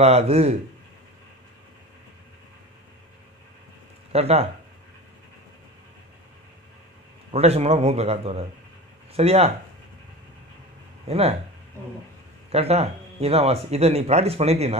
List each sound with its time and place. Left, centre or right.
0.0 s speech: right
4.1 s speech: right
7.2 s speech: right
11.1 s speech: right
12.4 s speech: right